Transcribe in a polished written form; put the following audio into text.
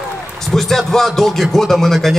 Спустя 2 долгих года мы наконец